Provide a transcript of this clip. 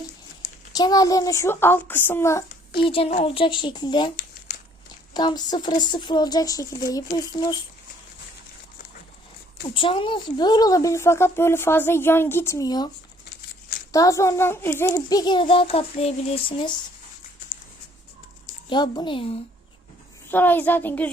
Kenarlarını şu alt kısımla iyice olacak şekilde, tam sıfıra sıfır olacak şekilde yapıyorsunuz. Uçağınız böyle olabilir fakat böyle fazla yan gitmiyor. Daha sonra üzeri bir kere daha katlayabilirsiniz. Ya bu ne ya? Saray zaten göz.